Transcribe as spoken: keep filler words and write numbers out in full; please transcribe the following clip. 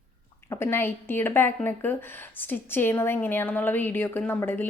അപ്പം നൈറ്റിയുടെ back neck stitch ചെയ്യുന്നത് എങ്ങനെയാണെന്നുള്ള video ഒക്കെ നമ്മുടെ ഇതിൽ.